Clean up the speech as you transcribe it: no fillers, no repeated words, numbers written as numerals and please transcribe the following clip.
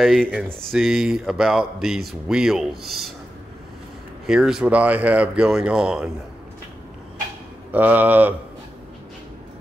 And see about these wheels. Here's what I have going on.